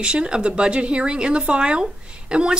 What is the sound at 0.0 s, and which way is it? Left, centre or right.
Speech, centre.